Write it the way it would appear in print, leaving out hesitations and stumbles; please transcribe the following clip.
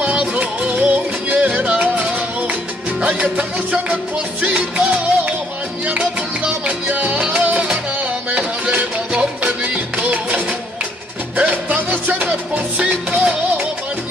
Madroñera. Ay, esta noche mi esposito, mañana por la mañana me la lleva don Benito. Esta noche mi esposito, mañana.